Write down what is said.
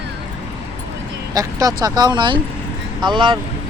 একটা চাকাও নাই। আল্লাহর।